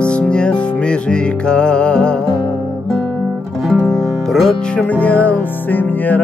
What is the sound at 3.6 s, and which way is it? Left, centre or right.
Music, centre.